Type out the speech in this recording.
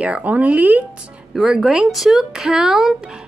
We're going to count.